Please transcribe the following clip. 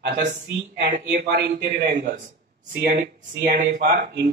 आता C and F are interior angles. C and F are.